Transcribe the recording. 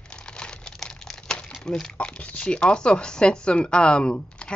She also sent some